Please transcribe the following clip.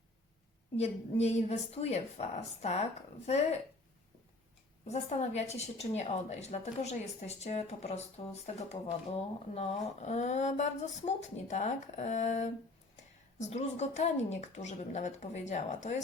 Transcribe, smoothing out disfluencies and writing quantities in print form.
Nie inwestuje w Was, tak? Wy zastanawiacie się, czy nie odejść, dlatego że jesteście po prostu z tego powodu no, bardzo smutni, tak? Zdruzgotani niektórzy, bym nawet powiedziała. To jest